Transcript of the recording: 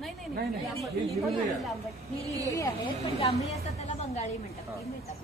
नाही, हे हिरवी आहे. ही हिरवी आहे, पण जांभळी असतात त्याला बंगाळी म्हणतात. ती मिळतात.